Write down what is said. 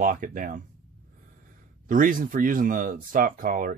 Lock it down. The reason for using the stop collar